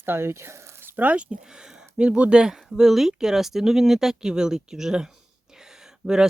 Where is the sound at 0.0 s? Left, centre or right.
Right.